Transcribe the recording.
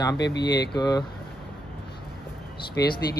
यहाँ पे भी एक स्पेस दी।